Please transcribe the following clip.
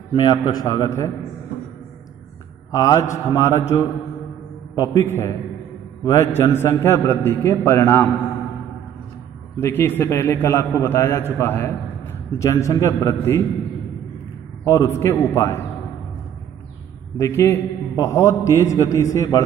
में आपका स्वागत है। आज हमारा जो टॉपिक है वह है जनसंख्या वृद्धि के परिणाम। देखिए, इससे पहले कल आपको बताया जा चुका है जनसंख्या वृद्धि और उसके उपाय। देखिए, बहुत तेज गति से बढ़।